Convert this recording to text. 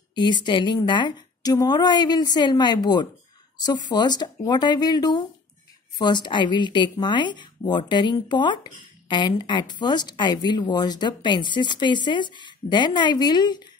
He is telling that tomorrow I will sail my boat. So first what I will do? First I will take my watering pot and at first I will wash the pencil faces. Then I will